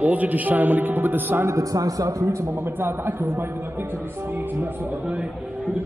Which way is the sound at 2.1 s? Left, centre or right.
Right.